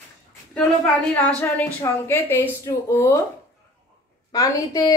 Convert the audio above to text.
এটা হলো পানির রাসায়নিক সংকেত H2O। পানিতে।